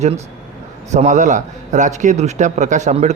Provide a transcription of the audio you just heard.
समाजाला राजकीयदृष्ट्या प्रकाश आंबेडकर.